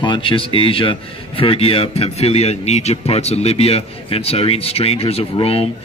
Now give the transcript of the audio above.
Pontus, Asia, Phrygia, Pamphylia, and Egypt, parts of Libya, and Cyrene, strangers of Rome,